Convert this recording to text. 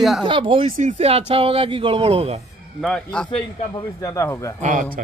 इनका भविष्य इनसे अच्छा होगा कि गड़बड़ होगा? ना, इनसे इनका भविष्य ज्यादा होगा। अच्छा।